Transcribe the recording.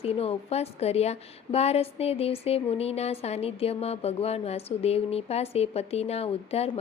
ઉપવાસ કર્યા. બારસને દિવસે મુનિના સાનિધ્યમાં ભગવાન વાસુદેવની પાસે પતિના ઉદ્ધાર.